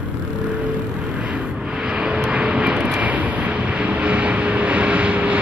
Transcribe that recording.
(no speech)